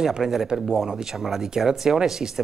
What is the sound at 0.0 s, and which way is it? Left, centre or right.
Speech, centre.